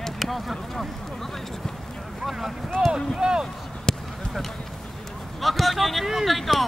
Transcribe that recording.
Spokojnie, niech podejdą!